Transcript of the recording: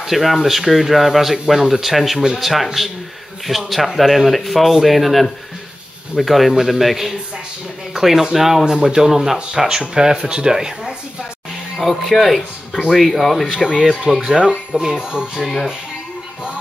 It round with a screwdriver as it went under tension with the tacks. Just tap that in, let it fold in, and then we got in with the MIG. Clean up now, and then we're done on that patch repair for today. Okay, we are, let me just get my earplugs out. Got my earplugs in there.